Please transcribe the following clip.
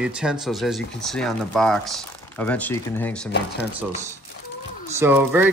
Utensils, as you can see on the box. Eventually you can hang some utensils. So very